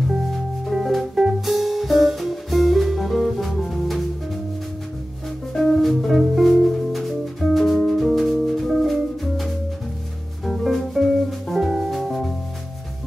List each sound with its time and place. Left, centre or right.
0.3 s music: centre
5.6 s music: centre